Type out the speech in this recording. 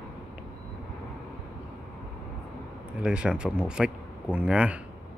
Đây là sản phẩm hổ phách của Nga.